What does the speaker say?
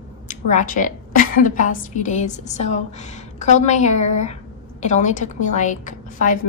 ratchet the past few days. So curled my hair. It only took me like 5